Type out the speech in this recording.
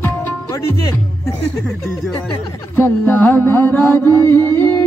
ओ DJ. चला मेरा जी।